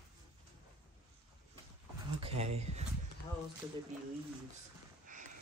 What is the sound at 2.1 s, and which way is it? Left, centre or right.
Speech, centre.